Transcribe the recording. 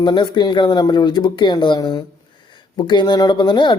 തന്നെ സ്ക്രീനിൽ കാണുന്ന നമ്പറിൽ വിളിച്ച് ബുക്ക് ചെയ്യേണ്ടതാണ്. ബുക്ക് ചെയ്യുന്നതിനോടൊപ്പം തന്നെ.